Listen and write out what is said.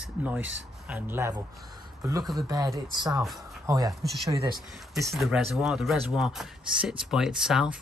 Nice and level. But look at the bed itself. Oh yeah, let me just show you this. This is the reservoir. The reservoir sits by itself.